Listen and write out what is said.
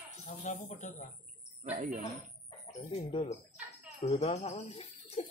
Sapu-sapu pedhot lah. Lah iya. Nanti Indo lho. Duit sak.